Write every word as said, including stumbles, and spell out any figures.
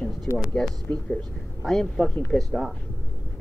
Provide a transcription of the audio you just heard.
To our guest speakers. I am fucking pissed off.